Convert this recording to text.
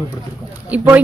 இப்போ.